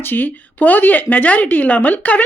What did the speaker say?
போதிய மெஜாரிட்டி இல்லாமல்.